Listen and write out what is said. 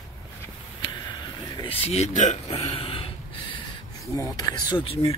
Je vais essayer de vous montrer ça du mieux.